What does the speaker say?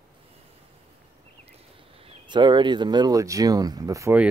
It's already the middle of June. Before you